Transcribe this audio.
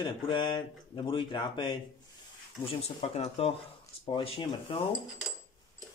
Nepůjde, nebudu jí trápit, můžeme se pak na to společně mrknout.